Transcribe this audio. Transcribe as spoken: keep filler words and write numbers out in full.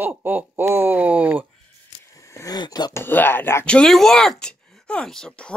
Ho, ho, ho. The plan actually worked! I'm surprised.